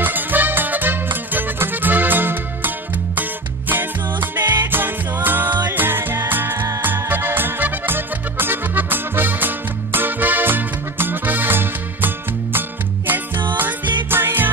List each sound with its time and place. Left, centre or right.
0.0 s music: right